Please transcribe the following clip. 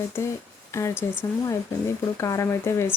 అయితే యాడ్ చేసాము, అయిపోయింది. ఇప్పుడు కారం అయితే వేసి.